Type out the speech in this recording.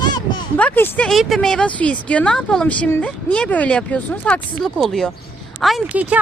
Bak işte Eyüp de meyve suyu istiyor. Ne yapalım şimdi? Niye böyle yapıyorsunuz? Haksızlık oluyor. Aynı keki.